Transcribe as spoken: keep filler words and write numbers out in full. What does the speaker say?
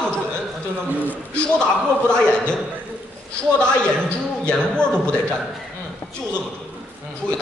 么准，就那么准。说打胳膊不打眼睛，说打眼珠眼窝都不带沾的，嗯，就这么准。嗯出去。